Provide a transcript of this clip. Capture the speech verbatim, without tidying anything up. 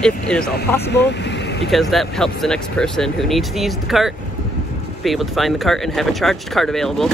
if it is all possible, because that helps the next person who needs to use the cart be able to find the cart and have a charged cart available.